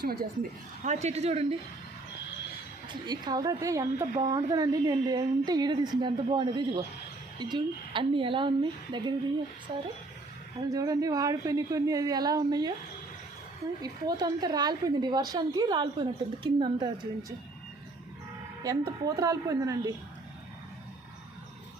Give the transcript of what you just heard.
వచ్చేస్తుంది. ఆ చెట్టు చూడండి, అసలు ఈ కలర్ అయితే ఎంత బాగుంటుందండి. నేను ఉంటే ఈడ తీసింది ఎంత బాగుండేది. ఇదిగో ఇది చూడండి, అన్నీ ఎలా ఉన్నాయి దగ్గర ఒకసారి అసలు చూడండి, వాడిపోయినాయి కొన్ని, అది ఎలా ఉన్నాయో. ఈ పూత అంతా రాలిపోయిందండి, వర్షానికి రాలిపోయినట్టుంది. కింద అంతా చూపించు ఎంత పూత రాలిపోయిందనండి.